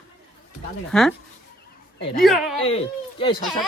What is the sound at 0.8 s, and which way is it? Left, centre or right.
Speech, centre.